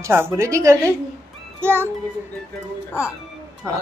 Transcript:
अच्छा, आपको रेडी कर दे। हाँ।